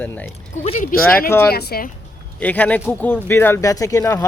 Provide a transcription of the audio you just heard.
নাই। তো কুকুরের বেশি এখন এনার্জি আছে। এখানে কুকুর বিড়াল বেচা কেনা হয়।